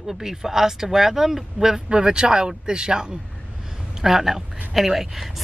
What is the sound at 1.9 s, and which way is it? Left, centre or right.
Speech, right.